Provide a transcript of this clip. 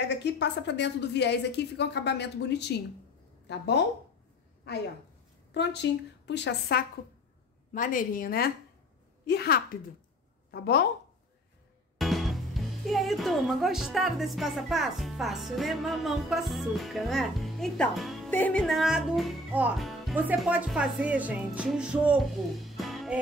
Pega aqui, passa pra dentro do viés aqui, fica um acabamento bonitinho, tá bom? Aí, ó, prontinho, puxa saco, maneirinho, né? E rápido, tá bom? E aí, turma, gostaram desse passo a passo? Fácil, né? Mamão com açúcar, né? Então, terminado, ó, você pode fazer, gente, um jogo.